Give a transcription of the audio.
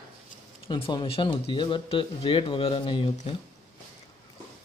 Information होती है, but rate वगैरह नहीं होते हैं।